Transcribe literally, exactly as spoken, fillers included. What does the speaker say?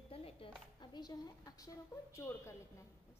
The letters. अभी जो है अक्षरों को जोड़ कर लिखना है।